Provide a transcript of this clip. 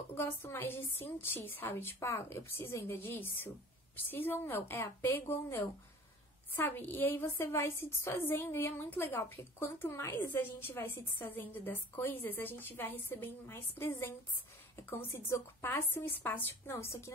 Eu gosto mais de sentir, sabe? Tipo, ah, eu preciso ainda disso? Preciso ou não? É apego ou não? Sabe? E aí você vai se desfazendo e é muito legal, porque quanto mais a gente vai se desfazendo das coisas, a gente vai recebendo mais presentes. É como se desocupasse um espaço, tipo, não, isso aqui